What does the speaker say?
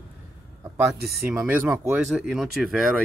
A parte de cima a mesma coisa e não tiveram.